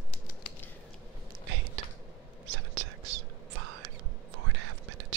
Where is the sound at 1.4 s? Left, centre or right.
Right.